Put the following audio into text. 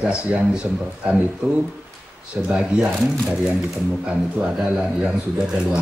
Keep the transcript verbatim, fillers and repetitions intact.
Gas yang disemprotkan itu sebagian dari yang ditemukan itu adalah yang sudah daluarsa.